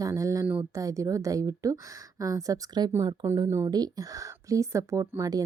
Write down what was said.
ಚಾನಲ್ನ ನೋಡ್ತಾ ಇದ್ದೀರೋ ದಯವಿಟ್ಟು ಸಬ್ಸ್ಕ್ರೈಬ್ ಮಾಡಿಕೊಂಡು ನೋಡಿ, ಪ್ಲೀಸ್ ಸಪೋರ್ಟ್ ಮಾಡಿ.